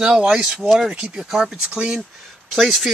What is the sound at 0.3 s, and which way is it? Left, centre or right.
Speech, centre.